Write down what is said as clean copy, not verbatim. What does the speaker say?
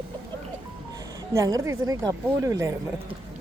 ഞങ്ങളുടെ സീസണിൽ കപ്പ പോലും ഇല്ലായിരുന്നു.